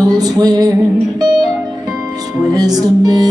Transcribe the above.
Where there's wisdom.